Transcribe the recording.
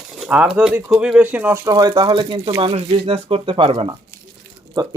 আর যদি খুবই বেশি নষ্ট হয় তাহলে কিন্তু মানুষ বিজনেস করতে পারবে না। তো।